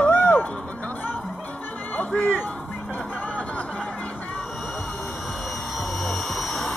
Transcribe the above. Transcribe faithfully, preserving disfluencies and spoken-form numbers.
Auf!